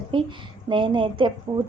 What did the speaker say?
నేనైతే పూర్తి.